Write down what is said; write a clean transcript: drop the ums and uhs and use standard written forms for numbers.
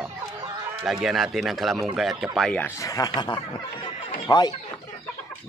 Lagyan natin ng kalamunggay at kapayas. Hoy!